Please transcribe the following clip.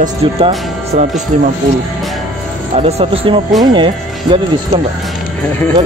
Juta 150. Ada 150-nya ya? Nggak ada diskon, Pak? Nggak.